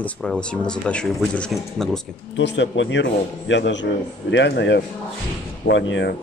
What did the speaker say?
Справилась именно с задачей выдержки нагрузки? То, что я планировал, я даже реально, я в плане.